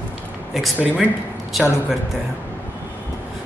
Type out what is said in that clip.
Experiment चालू करते हैं।